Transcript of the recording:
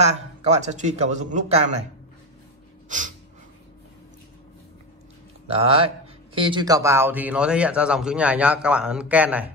Các bạn sẽ truy cập vào dụng Lookcam này. Đấy, khi truy cập vào thì nó sẽ hiện ra dòng chữ này nhá. Các bạn ấn Ken này.